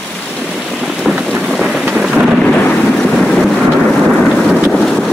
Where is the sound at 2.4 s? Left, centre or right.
Centre.